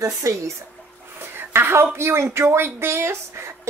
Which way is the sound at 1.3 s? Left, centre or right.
Right.